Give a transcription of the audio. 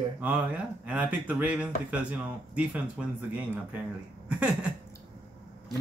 Oh, yeah. And I picked the Ravens because, you know, defense wins the game, apparently.